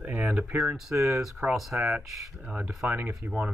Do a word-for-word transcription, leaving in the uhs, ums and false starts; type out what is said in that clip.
And appearances, crosshatch, uh, defining if you want